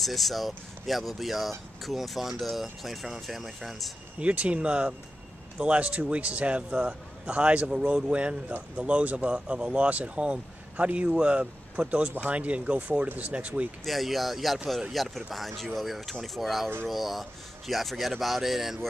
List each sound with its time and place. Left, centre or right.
0.0 s speech: centre
4.2 s speech: right
13.8 s speech: centre